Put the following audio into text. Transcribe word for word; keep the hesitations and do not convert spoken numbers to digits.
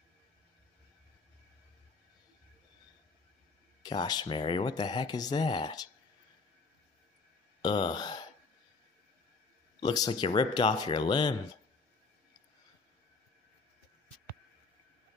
Gosh, Mary, what the heck is that? Ugh. Looks like you ripped off your limb.